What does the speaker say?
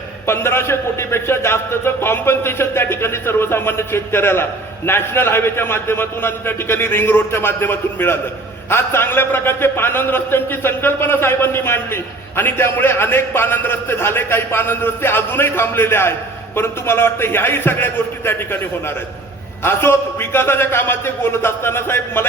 1500 कोटीपेक्षा जास्तचं कॉम्पन्सेशन त्या ठिकाणी सर्वसामान्य शेतकऱ्याला नॅशनल हायवेच्या माध्यमातून आणि त्या ठिकाणी रिंग रोडच्या माध्यमातून मिळालं. आज चांगल्या प्रकारचे पानंद रस्त्यांची संकल्पना साहेबांनी मांडली आणि त्यामुळे अनेक पानंद रस्ते झाले. काही पानंद रस्ते अजूनही थांबलेले आहेत, परंतु मला वाटतं ह्याही सगळ्या गोष्टी त्या ठिकाणी होणार आहेत. असोच विकासाच्या कामाचे बोलत असताना साहेब, मला